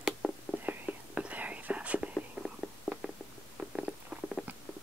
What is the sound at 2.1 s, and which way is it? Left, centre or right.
Whispering, centre.